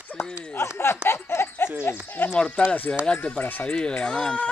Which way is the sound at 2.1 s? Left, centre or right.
Left.